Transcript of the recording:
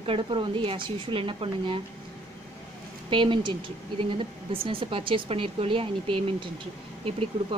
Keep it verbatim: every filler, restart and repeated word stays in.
அதுக்கப்புறம் வந்து as usual என்ன பண்ணுங்க? Payment entry. இதுங்க வந்து பிஸ்னஸை பர்ச்சேஸ் பண்ணியிருக்கோம் இல்லையா? இனி பேமெண்ட் என்ட்ரி எப்படி கொடுப்போம்?